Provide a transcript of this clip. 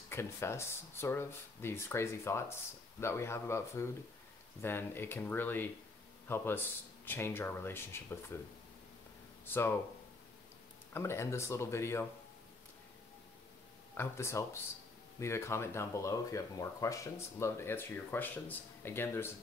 Confess, sort of, these crazy thoughts that we have about food, then it can really help us change our relationship with food. So I'm going to end this little video. I hope this helps. Leave a comment down below if you have more questions. Love to answer your questions. Again, there's